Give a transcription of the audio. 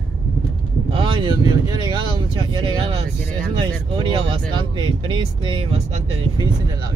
Ay, Dios mío, quiere ganas, mucha, quiere ganas. Es una historia bastante triste, bastante difícil de la